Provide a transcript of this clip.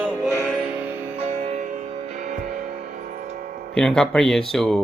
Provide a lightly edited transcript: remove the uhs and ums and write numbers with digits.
พี่น้องครับพระเยซู